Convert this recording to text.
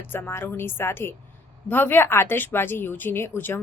સમારોહની સાથે ભવ્ય આતશબાજી યોજીને ઉજવણી.